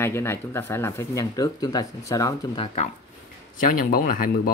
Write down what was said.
Ngay chỗ này chúng ta phải làm phép nhân trước, chúng ta sau đó chúng ta cộng. 6 nhân 4 là 24.